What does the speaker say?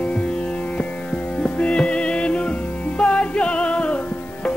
Been बजा।